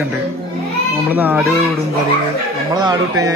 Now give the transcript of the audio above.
ഉണ്ട്. നമ്മൾ നാട് വിടുമ്പോൾ, നമ്മളെ നാട് വിട്ട് കഴിഞ്ഞാൽ.